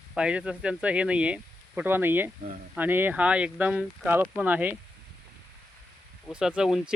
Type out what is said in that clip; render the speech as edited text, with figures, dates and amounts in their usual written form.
पाहिजे तसं त्यांचं हे नाही आहे, फुटवा नाही आहे. आणि हा एकदम काळोख पण आहे. ऊसाचं उंची.